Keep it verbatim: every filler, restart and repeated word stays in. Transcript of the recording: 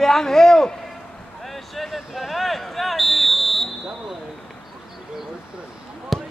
Hej! Hej, ešte jeden tu je, hej, ťahni!